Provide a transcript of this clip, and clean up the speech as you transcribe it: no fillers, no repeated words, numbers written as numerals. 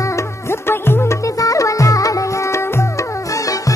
زه په انتظار ولاړه یم.